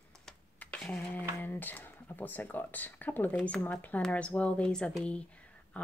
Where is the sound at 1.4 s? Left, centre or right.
Left.